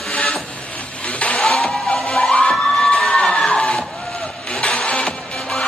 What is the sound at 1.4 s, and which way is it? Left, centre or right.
Music, centre.